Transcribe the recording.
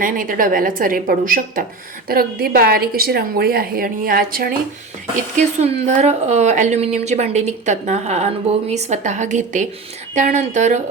नाही तर डब्याला चरे पडू शकतात. तर अगदी बारीक अशी रांगोळी आहे आणि याच्याने इतके सुंदर ॲल्युमिनियमचे भांडे निघतात ना, हा अनुभव मी स्वतः घेते. त्यानंतर.